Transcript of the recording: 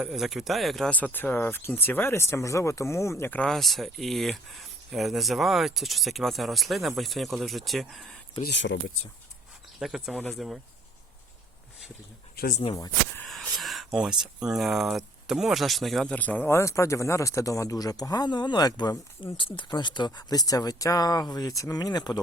Заквітає якраз от в кінці вересня, можливо, тому якраз і називають, що це кімнатна рослина, бо ніхто ніколи в житті. Подивіться, що робиться. Як це можна з ними? Щось знімати. Ось. Тому вважаю, що вона кімнатна рослина. Але насправді вона росте вдома дуже погано. Ну, якби, так, що листя витягується, ну, мені не подобається.